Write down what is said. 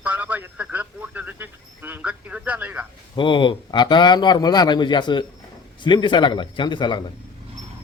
पळला पाहिजे सगळं पोट त्याचं ते गट्टीगत झालंय का? हो, आता नॉर्मल झालाय, म्हणजे असं स्लिम दिसायला लागलाय, छान दिसायला लागलाय.